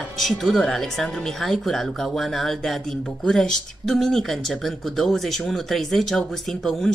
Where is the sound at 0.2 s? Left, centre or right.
Centre.